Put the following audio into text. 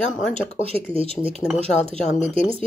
Ancak o şekilde içimdekini boşaltacağım dediğiniz bir